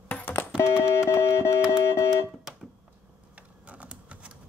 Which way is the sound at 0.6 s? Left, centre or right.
Left.